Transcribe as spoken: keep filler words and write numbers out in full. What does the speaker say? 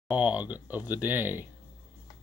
Dog of the day.